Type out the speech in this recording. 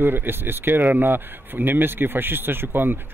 Эскерарна, немецкий фашисташикван.